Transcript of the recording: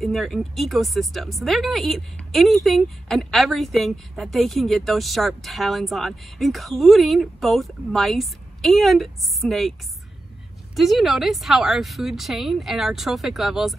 In their ecosystem. So they're gonna eat anything and everything that they can get those sharp talons on, including both mice and snakes. Did you notice how our food chain and our trophic levels